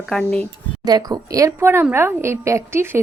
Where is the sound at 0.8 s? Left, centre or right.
Right.